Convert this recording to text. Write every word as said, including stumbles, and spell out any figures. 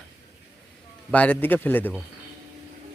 বাইরের দিকে ফেলে দেব।